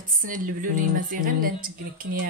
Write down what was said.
Tessned leblul imaziɣen, la ntegg nekkni.